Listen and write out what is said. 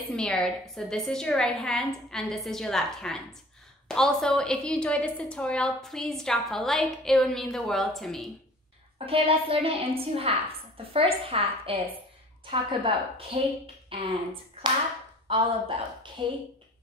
Mirrored, so this is your right hand and this is your left hand. Also, if you enjoyed this tutorial, please drop a like. It would mean the world to me. Okay, let's learn it in two halves. The first half is talk about cake and clap, all about cake.